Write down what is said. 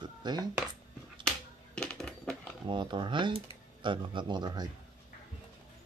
Good thing. Motor height. No, not motor height.